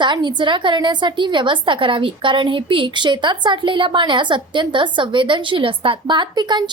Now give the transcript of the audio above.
निचरा करण्यासाठी व्यवस्था करावी, कारण हे पीक शेतात साठलेल्या पाण्यास अत्यंत संवेदनशील असतात. भात पिकांची.